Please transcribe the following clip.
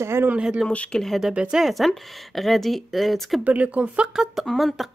تعانوا من هذا المشكل هذا بتاتا، غادي تكبر لكم فقط منطقة.